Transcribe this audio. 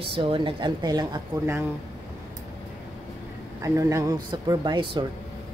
So, nag-antay lang ako ng ano ng supervisor.